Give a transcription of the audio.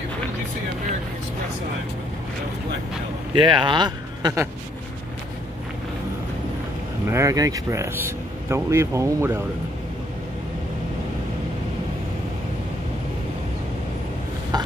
When did you see American Express sign that was black and yellow? Yeah, huh? American Express. Don't leave home without it.